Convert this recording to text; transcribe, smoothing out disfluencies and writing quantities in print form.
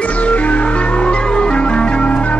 (no speech)